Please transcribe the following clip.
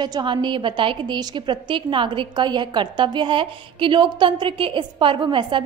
चौहान ने ये बताया कि देश के प्रत्येक नागरिक का यह कर्तव्य है कि लोकतंत्र के इस पर्व में सभी।